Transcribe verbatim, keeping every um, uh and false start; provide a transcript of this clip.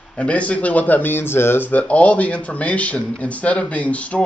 And basically what that means is that all the information, instead of being stored